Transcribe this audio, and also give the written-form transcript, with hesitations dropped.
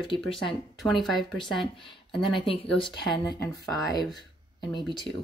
50%, 25%, and then I think it goes 10 and 5 and maybe 2.